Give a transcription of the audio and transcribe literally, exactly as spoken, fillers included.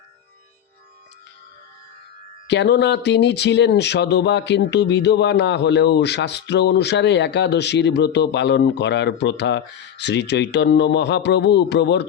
কেননা তিনি ছিলেন সধবা, কিন্তু বিধবা না হলেও শাস্ত্র অনুসারে একাদশীর ব্রত পালন করার প্রথা শ্রী চৈতন্য মহাপ্রভু প্রবর্তন।